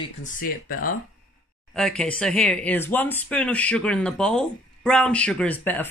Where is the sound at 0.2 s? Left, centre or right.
Left.